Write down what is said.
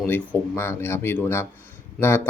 องค์นี้คมมากเลยครับพี่ดูนะครับหน้า